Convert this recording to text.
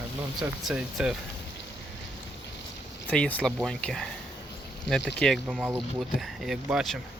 Ну, це є слабоньке. Не таке, як би мало бути. Як бачимо.